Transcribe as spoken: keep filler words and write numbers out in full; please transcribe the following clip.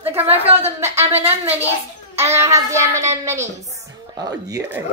The commercial of the M and M Minis, and I have the M and M Minis. Oh, yeah.